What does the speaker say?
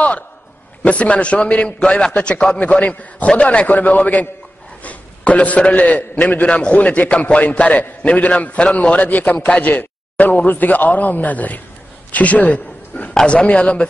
مثل من و شما می‌ریم گاهی وقتا چکاپ می‌کنیم، خدا نکنه به ما بگن کلسترول نمی‌دونم خونت یکم پایین تره، نمی‌دونم فلان مهرت یکم کجه، اون روز دیگه آرام نداریم. چی شده؟ از همین الان به.